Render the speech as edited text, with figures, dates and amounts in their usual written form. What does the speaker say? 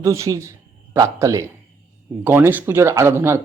চতুর্দশীর প্রাক্কালে গণেশ পুজোর আরাধনার।